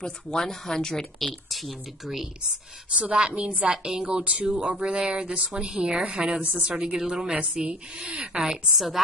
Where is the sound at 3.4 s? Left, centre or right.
Right.